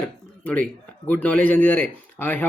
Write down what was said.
ನೋಡಿ, good knowledge ಅಂದಿದ್ದಾರೆ. I have.